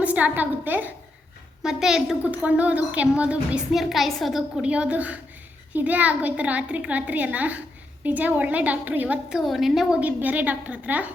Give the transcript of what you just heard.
Start ಆಗುತ್ತೆ. ಮತ್ತೆ ಎದ್ದು ಕುತ್ಕೊಂಡು ಅದು ಕೆಮ್ಮೋದು, ಬಿಸಿನೀರು ಕಾಯಿಸೋದು, ಕುಡಿಯೋದು, ಇದೇ ಆಗೋಯ್ತು ರಾತ್ರಿಗೆ ರಾತ್ರಿ ಎಲ್ಲ. ನಿಜ ಒಳ್ಳೆ ಡಾಕ್ಟ್ರು. ಇವತ್ತು ನಿನ್ನೆ ಹೋಗಿದ್ದು ಬೇರೆ ಡಾಕ್ಟ್ರ್ ಹತ್ರ.